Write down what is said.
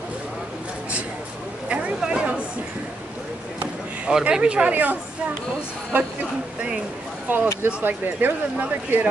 Everybody on All the baby Everybody on Sappho's fucking thing falls just like that. There was another kid.